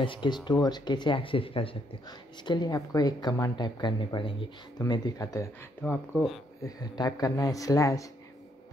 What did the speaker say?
के स्टोर्स कैसे एक्सेस कर सकते हो। इसके लिए आपको एक कमांड टाइप करनी पड़ेगी, तो मैं दिखाता हूँ। तो आपको टाइप करना है स्लैश।